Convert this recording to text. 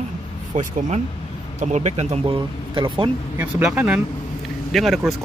Voice command, tombol back dan tombol telepon. Yang sebelah kanan dia nggak ada cruise.